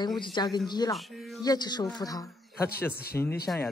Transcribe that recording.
我就交给你了，你要去说服他。他其实心里想要。